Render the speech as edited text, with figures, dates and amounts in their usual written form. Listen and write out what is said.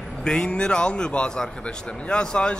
Beyinleri almıyor bazı arkadaşların. Ya sadece